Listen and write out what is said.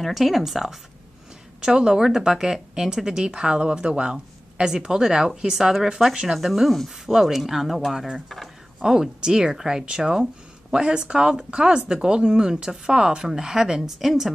entertain himself. Cho lowered the bucket into the deep hollow of the well. As he pulled it out, he saw the reflection of the moon floating on the water. "Oh dear," cried Cho, "what has caused the golden moon to fall from the heavens into